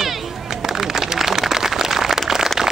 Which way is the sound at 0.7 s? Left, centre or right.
Centre.